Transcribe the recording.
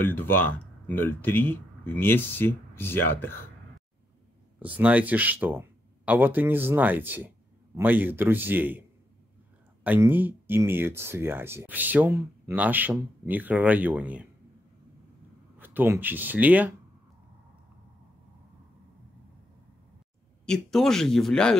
02, 03 вместе взятых. Знаете что? А вот и не знаете моих друзей. Они имеют связи в всем нашем микрорайоне. В том числе и тоже являются.